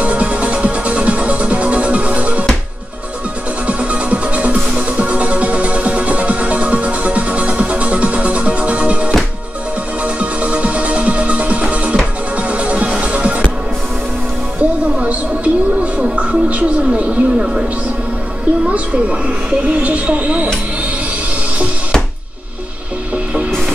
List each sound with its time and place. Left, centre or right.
0.0 s music: right
3.6 s music: right
14.6 s music: right
18.7 s a sound: right